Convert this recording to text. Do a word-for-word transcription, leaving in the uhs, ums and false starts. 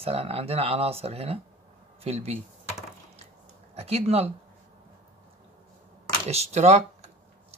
مثلا عندنا عناصر هنا في ال B أكيد null. اشتراك.